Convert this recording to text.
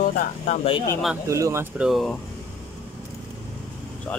Tak tambahi timah dulu Mas Bro. Soalnya